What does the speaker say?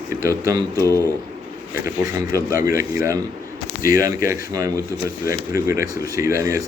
এটা অত্যন্ত একটা প্রশংসার দাবি রাখে ইরান। যে ইরানকে একসময় মধ্যপ্রাচ্যের এক ঘুরে করে রাখছিল, সেই ইরানই।